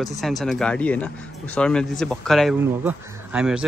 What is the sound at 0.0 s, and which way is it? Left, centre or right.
A man's voice, centre.